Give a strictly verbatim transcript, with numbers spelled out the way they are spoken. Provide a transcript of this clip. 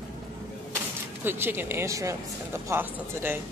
Put chicken and shrimps in the pasta today.